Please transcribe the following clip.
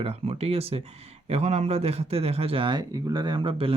রাখবো, ঠিক আছে? এখন আমরা দেখাতে দেখা যায় এগুলারে আমরা ব্যালেন্স।